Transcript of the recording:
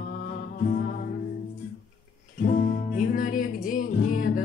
И в норе, где не